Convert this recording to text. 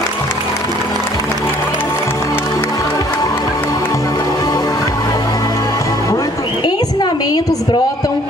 Ensinamentos brotam